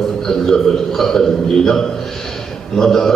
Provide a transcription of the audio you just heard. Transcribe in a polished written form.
هذه اللعبة تبقى في هذه المدينة نظرا.